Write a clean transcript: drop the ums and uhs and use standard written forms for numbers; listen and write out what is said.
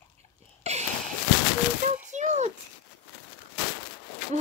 He's so cute.